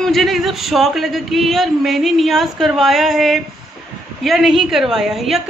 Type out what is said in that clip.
मुझे ना एकदम शौक लगा कि यार मैंने नियाज़ करवाया है या नहीं करवाया है, या।